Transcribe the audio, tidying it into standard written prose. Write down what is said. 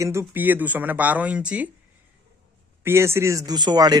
কিন্তু পিএ 200, মানে 12 ইঞ্চি PA series 200 ওয়ার্ডের।